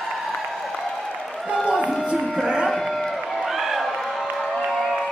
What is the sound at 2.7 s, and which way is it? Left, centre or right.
Run, centre.